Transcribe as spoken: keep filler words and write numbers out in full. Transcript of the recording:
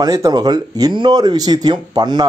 மணிரத்னம் அவர்கள் இன்னொரு விஷயத்தையும் பண்ணார்.